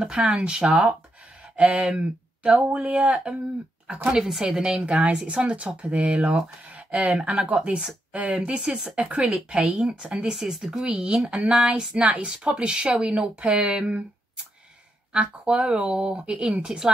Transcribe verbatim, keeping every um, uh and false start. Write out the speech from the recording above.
The pan shop, um, Dolia, um, I can't even say the name, guys. It's on the top of there, lot. Um, and I got this, um, this is acrylic paint, and this is the green, a nice, now it's probably showing up um, aqua, or it isn't, it's like